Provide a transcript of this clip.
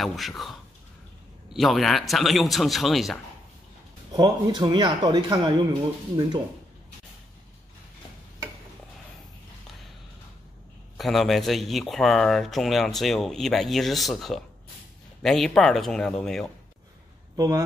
50克，要不然咱们用秤称一下。好，你称一下，到底看看有没有恁重。看到没？这一块重量只有114克，连一半的重量都没有。老板。